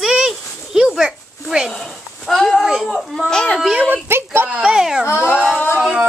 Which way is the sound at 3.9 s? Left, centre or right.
Right.